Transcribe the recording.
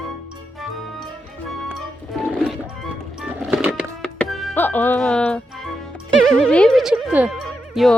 Aa, Tilki buraya mı çıktı? Yo.